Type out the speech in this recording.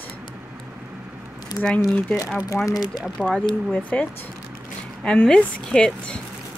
Because I wanted a body with it. And this kit